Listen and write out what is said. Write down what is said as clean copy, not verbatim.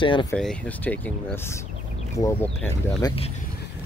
Santa Fe is taking this global pandemic.